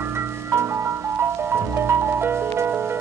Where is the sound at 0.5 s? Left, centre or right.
Right.